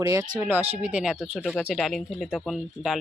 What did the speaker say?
পড়ে যাচ্ছে বলে অসুবিধে নেই, এত ছোটো গাছে ডালিম ফেলে তখন ডাল।